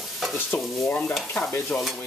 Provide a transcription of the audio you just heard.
Is to warm that cabbage all the way.